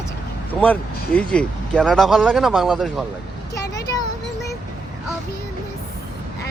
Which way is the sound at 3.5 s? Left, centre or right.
Centre.